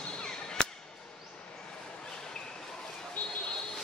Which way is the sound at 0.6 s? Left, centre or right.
Centre.